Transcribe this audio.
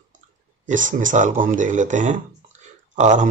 इस मिसाल को हम देख लेते हैं। आर हम।